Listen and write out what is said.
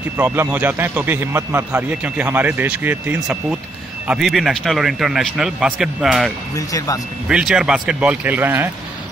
की प्रॉब्लम हो जाते हैं तो भी हिम्मत मत हारिए, क्योंकि हमारे देश के ये तीन सपूत अभी भी नेशनल और international wheelchair basketball खेल रहे हैं।